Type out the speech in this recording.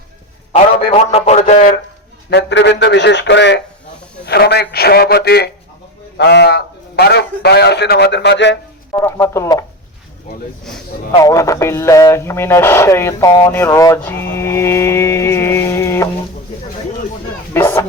আরো বিভিন্ন পর্যায়ের নেতৃবৃন্দ, বিশেষ করে শ্রমিক সভাপতি মারুফ ভাই আছেন আমাদের মাঝে। রহমতুল্লাহ। أعوذ بالله من الشيطان الرجيم. بسم.